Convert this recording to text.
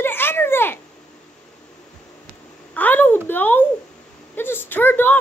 The internet! I don't know. It just turned off.